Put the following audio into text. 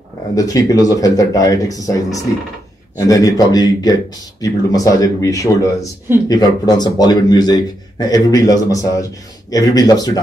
And the three pillars of health are diet, exercise, and sleep. And then he'd probably get people to massage everybody's shoulders. He'd probably put on some Bollywood music. Everybody loves a massage. Everybody loves to dance.